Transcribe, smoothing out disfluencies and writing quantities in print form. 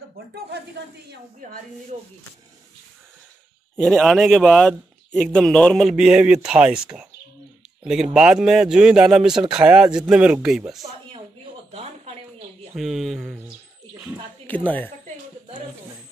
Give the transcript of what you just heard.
बंटो खाती खाती यहाँ होगी हारी निरोगी। यानी आने के बाद एकदम नॉर्मल बिहेवियर था इसका, लेकिन बाद में जो ही दाना मिश्रण खाया जितने में रुक गई बस। धान खाने। कितना है?